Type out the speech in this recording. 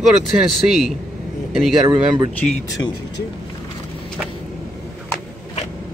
Go to Tennessee, and you got to remember G2. G2.